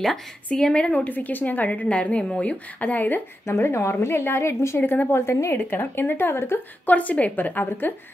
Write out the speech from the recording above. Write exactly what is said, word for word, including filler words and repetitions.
C M എയുടെ notification ഞാൻ കണ്ടിട്ടുണ്ടായിരുന്നു, M O U. അതായത് നമ്മൾ നോർമലി എല്ലാവരും അഡ്മിഷൻ എടുക്കുന്ന പോലെ തന്നെ എടുക്കണം. എന്നിട്ട് അവർക്ക് കുറച്ച് പേപ്പർ അവർക്ക്.